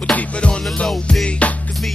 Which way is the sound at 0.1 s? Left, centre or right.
Left.